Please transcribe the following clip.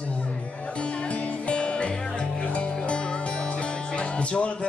It's all about.